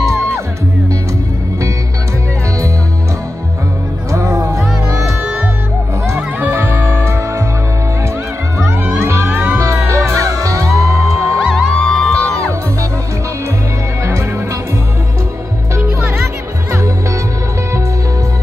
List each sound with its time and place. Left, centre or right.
4.3 s music: right
6.5 s music: right
9.0 s music: right
9.3 s music: right
9.6 s music: right
11.4 s music: centre